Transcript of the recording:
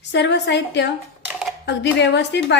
सर्व साहित्य अगदी व्यवस्थित.